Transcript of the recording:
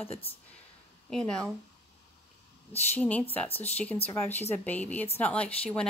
That's, you know, she needs that so she can survive. She's a baby. It's not like she went